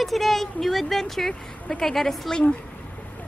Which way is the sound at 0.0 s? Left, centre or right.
Centre.